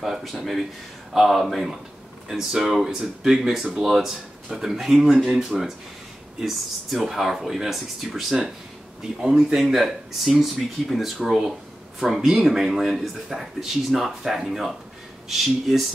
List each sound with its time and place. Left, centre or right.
0.0 s speech: centre
6.4 s speech: centre